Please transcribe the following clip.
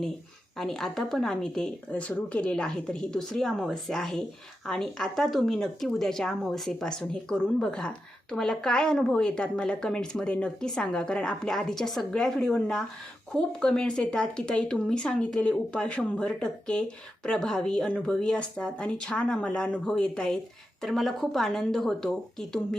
आणि आता पण आम्ही ते सुरू केलेलं आहे. तर ही दुसरी अमावस्या आहे आणि आता तुम्ही नक्की उद्याच्या अमावस्येपासून हे करून बघा. तुम्हाला काय अनुभव येतात मला कमेंट्समध्ये नक्की सांगा, कारण आपल्या आधीच्या सगळ्या व्हिडिओंना खूप कमेंट्स येतात की ताई, तुम्ही सांगितलेले उपाय 100% प्रभावी, अनुभवी असतात आणि छान आम्हाला अनुभव येत आहेत. तर मला खूप आनंद होतो की तुम्ही.